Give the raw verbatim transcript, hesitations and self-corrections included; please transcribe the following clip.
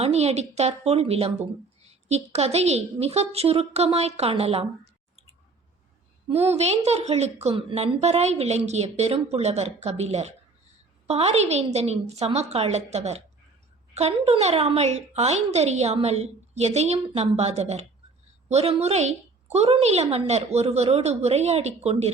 ஆணி அடித்தாற்போல் விளம்பும். இக்கதையை மிகச் சுருக்கமாய்க் காணலாம். மூவேந்தர்களுக்கும் நண்பராய் விளங்கிய பெரும்புலவர் கபிலர். பாரிவேந்தனின் சமகாலத்தவர். கண்டுணராமல் ஆய்ந்தறியாமல் எதையும் நம்பாதவர். ஒரு முறை குறுநில மன்னர் ஒருவரோடு உரையாடிக் கொண்டிருந்த.